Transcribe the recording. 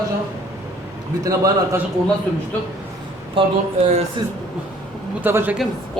Bir tane bayan arkadaşın koluna sürmüştük. Pardon, siz bu tarafa çeker misiniz?